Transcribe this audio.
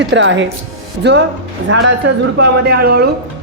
चित्र आहे, जो झाडाचं झुडपामध्ये हळूहळू.